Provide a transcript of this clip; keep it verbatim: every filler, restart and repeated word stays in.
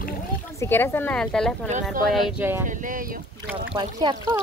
Si quieres tener el teléfono, me voy a ir yo ya. Por cualquier cosa.